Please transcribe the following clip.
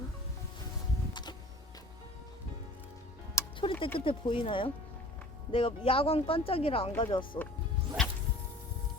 초리대 끝에 보이나요? 내가 야광 반짝이를 안 가져왔어.